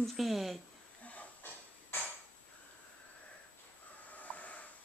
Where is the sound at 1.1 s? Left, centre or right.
Left.